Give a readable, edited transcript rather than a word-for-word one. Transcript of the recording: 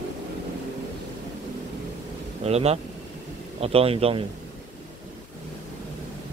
好了吗？哦，终于。